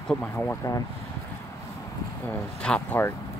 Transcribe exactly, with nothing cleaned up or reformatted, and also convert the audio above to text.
Put my homework on. Uh, top part.